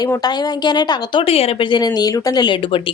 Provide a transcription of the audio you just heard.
ഈ മുട്ടായി വാങ്ങിക്കാനായിട്ട് അകത്തോട്ട് കയറിയപ്പോഴത്തേന് നീലൂട്ടന്റെ ലഡു പൊട്ടി.